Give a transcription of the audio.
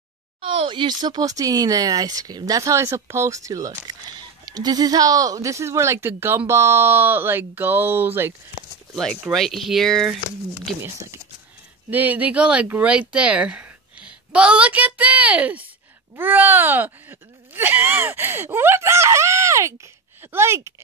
Oh, you're supposed to eat an ice cream. That's how it's supposed to look. This is where like the gumball like goes, like right here. Give me a second. They go like right there. But look at this, bruh. What the heck? Like,